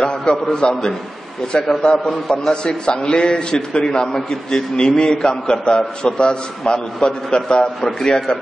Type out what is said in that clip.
ग्राहकापर्यंत जाऊन देणे याच्याकरता आपण 50 एक चांगले शेतकरी नामांकित जे नेहमी काम करतात, स्वतःच माल उत्पादित करतात, प्रक्रिया करतात.